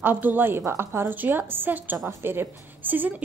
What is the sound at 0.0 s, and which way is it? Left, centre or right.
A woman's voice, right.